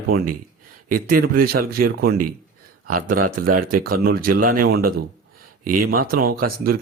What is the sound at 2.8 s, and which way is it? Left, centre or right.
Speech, right.